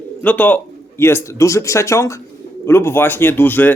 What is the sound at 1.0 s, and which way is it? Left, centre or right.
Speech, left.